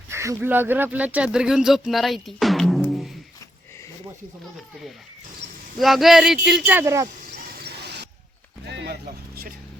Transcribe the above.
Blogger आपला चादर घेऊन झोपणार आहे ती. ब्लॉगर येतील चादरात.